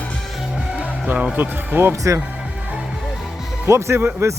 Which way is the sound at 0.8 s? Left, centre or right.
Right.